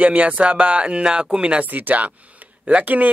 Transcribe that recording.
1716. Lakini